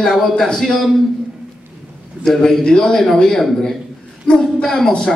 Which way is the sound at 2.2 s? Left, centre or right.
Centre.